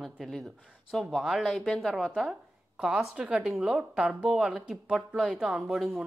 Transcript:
మనకు తెలీదు. సో వాళ్ళు అయిపోయిన తర్వాత కాస్ట్ కటింగ్లో టర్బో వాళ్ళకి ఇప్పట్లో అయితే ఆన్బోర్డింగ్.